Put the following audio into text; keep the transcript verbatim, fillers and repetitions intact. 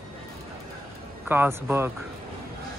Carlsberg.